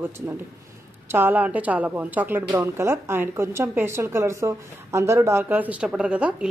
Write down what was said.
వచ్చిందండి. చాలా అంటే చాలా బాగుంది. Chocolate brown colour and కొంచెం పేస్టల్ కలర్స్, అందరూ డార్క్ కలర్స్ ఇష్టపడరు కదా.